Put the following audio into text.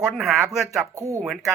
ค้นหาเพื่อจับคู่เหมือนกัน